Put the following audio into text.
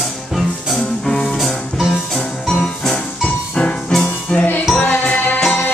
Make way.